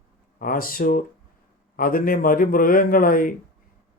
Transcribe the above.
ആശൂർ അതിനെ മരുമൃഗങ്ങളായി.